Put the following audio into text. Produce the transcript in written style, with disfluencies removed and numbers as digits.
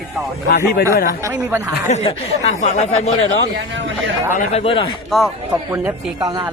พาพี่ไปด้วยนะ ไม่มีปัญหาพี่ อ่ะฝากอะไรแฟนมวยหน่อยน้องฝากอะไรแฟนมวยหน่อย ก็ขอบคุณ FC ก้าวหน้า